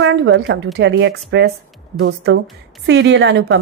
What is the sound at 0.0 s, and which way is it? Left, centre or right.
A woman's voice, right.